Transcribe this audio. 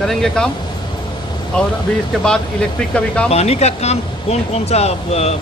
करेंगे काम। और अभी इसके बाद इलेक्ट्रिक का भी काम। पानी का काम कौन कौन सा?